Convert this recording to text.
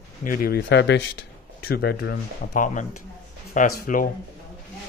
Newly refurbished, 2-bedroom apartment, first floor.